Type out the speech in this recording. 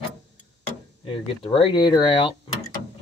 Here, get the radiator out.